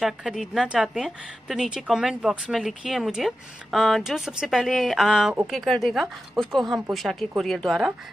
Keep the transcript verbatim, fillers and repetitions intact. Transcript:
खरीदना चाहते हैं तो नीचे कमेंट बॉक्स में लिखिए मुझे। जो सबसे पहले आ, ओके कर देगा उसको हम पोशाक के कोरियर द्वारा।